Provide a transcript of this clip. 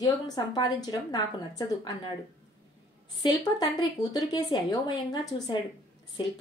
ఉద్యోగం సంపాదించడం నాకు నచ్చదు అన్నాడు. శిల్ప తండ్రి కూతురుకేసి అయోమయంగా చూశాడు. శిల్ప.